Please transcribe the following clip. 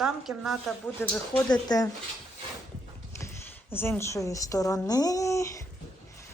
Там кімната буде виходити з іншої сторони.